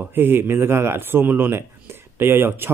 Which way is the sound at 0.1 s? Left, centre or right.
Right.